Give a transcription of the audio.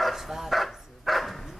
Zwaar.